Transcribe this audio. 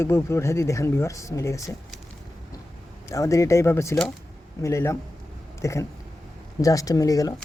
একবার উপরে উঠাই দিই, দেখেন ভিউয়ার্স মিলে গেছে। আমাদের এটা এইভাবে ছিল, মিলাইলাম, দেখেন জাস্ট মিলে গেল।